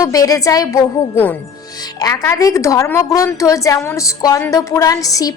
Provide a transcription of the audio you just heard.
বেড়ে যায় বহুগুণ। একাধিক ধর্মগ্রন্থ যেমন স্কন্দপুরাণ, শিব।